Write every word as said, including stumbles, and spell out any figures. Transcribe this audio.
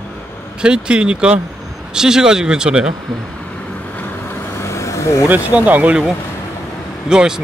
케이티니까 신시가지 근처네요. 네. 뭐 오래 시간도 안 걸리고 이동하겠습니다.